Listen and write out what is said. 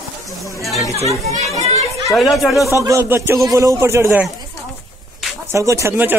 चढ़ जाओ चढ़ जाओ, सब बच्चों को बोलो ऊपर चढ़ जाए, सबको छत में चढ़।